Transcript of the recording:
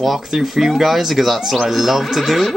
Walkthrough for you guys, because that's what I love to do.